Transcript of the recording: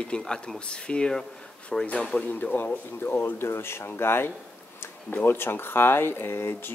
Atmosphere. For example, in the old Shanghai,